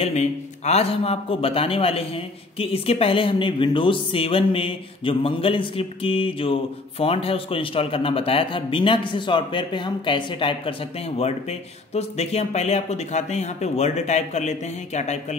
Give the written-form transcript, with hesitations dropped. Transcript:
में आज हम आपको बताने वाले हैं कि इसके पहले हमने विंडोज़ 7 में जो मंगल इंस्क्रिप्ट की जो फॉन्ट है उसको इंस्टॉल करना बताया था, बिना किसी सॉफ्टवेयर पे हम कैसे टाइप कर सकते हैं वर्ड पे। तो देखिए हम पहले आपको दिखाते हैं, यहाँ पे वर्ड टाइप कर लेते हैं। क्या टाइप कर